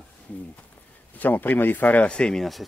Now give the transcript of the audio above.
Diciamo prima di fare la semina, se